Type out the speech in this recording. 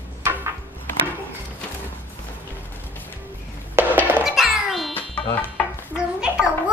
Rồi. Dùng cái cầu.